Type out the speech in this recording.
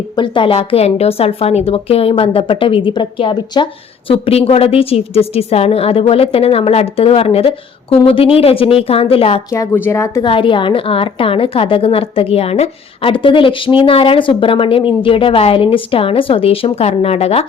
Triple തലാക്ക്, endosulfan ഇതൊക്കെയുമായി ബന്ധപ്പെട്ട വിധി പ്രഖ്യാപിച്ച സുപ്രീം കോടതി ചീഫ് ജസ്റ്റിസ് ആണ്. അതുപോലെ തന്നെ നമ്മൾ അടുത്തത് പറഞ്ഞത് കുമുദിനി രജനീകാന്ത് ലാഖ്യ ഗുജറാത്തുകാരിയാണ്, ആർട്ടാണ്, കഥക് നർത്തകിയാണ്. അടുത്തത് ലക്ഷ്മി നാരായണ സുബ്രഹ്മണ്യം ഇന്ത്യയുടെ വയലിനിസ്റ്റ് ആണ്, സ്വദേശം കർണാടക.